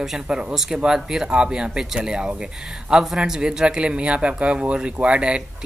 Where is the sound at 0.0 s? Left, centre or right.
Centre.